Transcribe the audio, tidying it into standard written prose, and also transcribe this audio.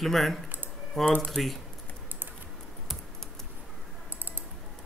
Implement all three.